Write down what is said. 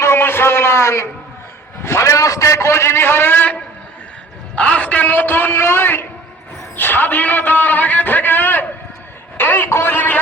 মুসলমান। ফলে আজকে কোচবিহারে, আজকে নতুন নয়, স্বাধীনতার আগে থেকে এই কোচবিহার।